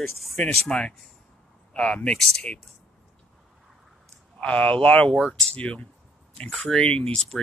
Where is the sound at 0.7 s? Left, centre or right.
Centre.